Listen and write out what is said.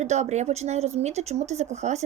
Добре, я починаю розуміти, чому ти закохалася.